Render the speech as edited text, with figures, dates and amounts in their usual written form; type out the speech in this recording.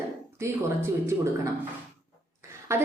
തീ കുറച്ച് വെച്ച് കൊടുക്കണം. അത്.